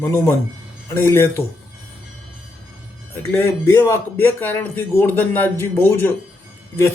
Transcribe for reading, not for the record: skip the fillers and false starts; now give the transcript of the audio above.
મનોમન અને એ લેતો. એટલે બે કારણથી ગોવર્ધનનાથજી બહુ જ.